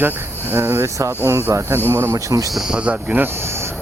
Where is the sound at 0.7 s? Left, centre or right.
Right.